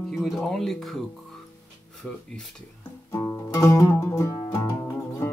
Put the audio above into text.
He would only cook for iftar.